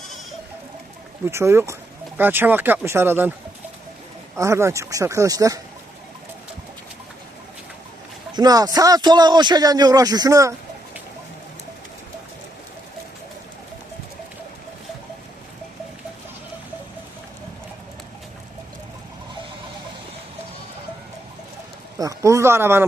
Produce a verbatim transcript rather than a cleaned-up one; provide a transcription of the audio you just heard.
Bu çocuk kaçamak yapmış aradan. Ahırdan çıkmış arkadaşlar. Şuna sağa sola koşacaksın diye uğraşıyor şuna. Bak buzlu arabanın.